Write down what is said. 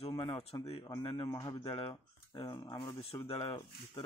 ଯେଉଁମାନେ ଅଛନ୍ତି ଅନ୍ୟାନ୍ୟ ମହାବିଦ୍ୟାଳୟ, ଆମର ବିଶ୍ୱବିଦ୍ୟାଳୟ ଭିତରେ।